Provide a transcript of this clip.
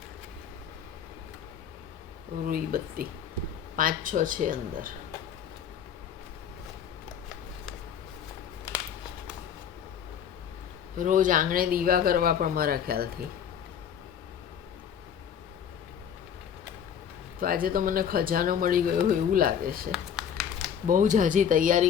રૂઈ બત્તી 5-6 છે અંદર. રોજ આંગણે દીવા કરવા પણ મારા ખ્યાલથી. તો આજે તો મને ખજાનો મળી ગયો હોય એવું લાગે છે. બહુ ઝાઝી તૈયારી.